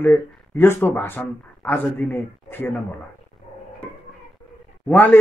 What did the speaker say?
यस्तो भाषण आज दिने थिएनन् होला। उहाँले।